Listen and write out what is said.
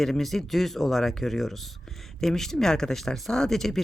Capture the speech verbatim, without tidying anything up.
Düz olarak örüyoruz. Demiştim ya arkadaşlar, sadece bir